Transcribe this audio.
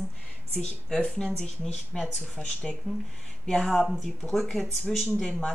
Sich öffnen, sich nicht mehr zu verstecken. Wir haben die Brücke zwischen den